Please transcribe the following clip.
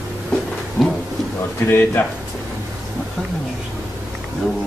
O'r greda.